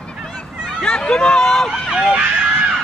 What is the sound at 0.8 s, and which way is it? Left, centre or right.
Speech, left.